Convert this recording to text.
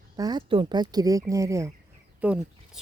ป้าต้นผักขี้เหล็กใหญ่แล้วต้น